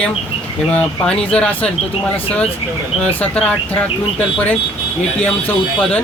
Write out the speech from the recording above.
पाणी जर असेल तर तुम्हाला सहज 17-18 क्विंटलपर्यंत ATMचं उत्पादन.